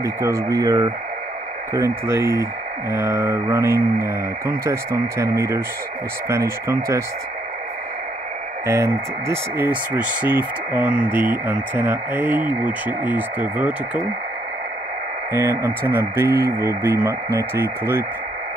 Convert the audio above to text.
Because we are currently running a contest on 10 meters, a Spanish contest. And this is received on the antenna A, which is the vertical, and antenna B will be magnetic loop.